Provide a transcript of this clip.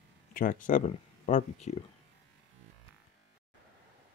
Track 7, Barbecue.